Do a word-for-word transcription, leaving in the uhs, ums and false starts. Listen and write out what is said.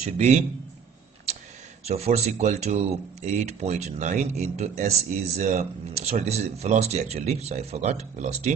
Should be, so force equal to eight point nine into S is, uh, sorry, this is velocity actually, so I forgot velocity.